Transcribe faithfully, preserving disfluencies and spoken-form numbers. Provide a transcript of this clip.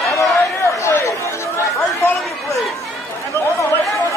Right in front of you, please.